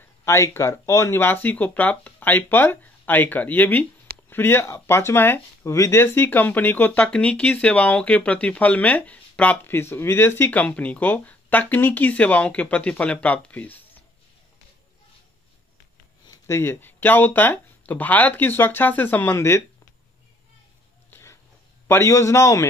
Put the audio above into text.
आयकर, अनिवासी को प्राप्त आय पर आयकर, ये भी। फिर ये पांचवा है विदेशी कंपनी को तकनीकी सेवाओं के प्रतिफल में प्राप्त फीस। विदेशी कंपनी को तकनीकी सेवाओं के प्रतिफल में प्राप्त फीस। देखिए क्या होता है, तो भारत की सुरक्षा से संबंधित परियोजनाओं में।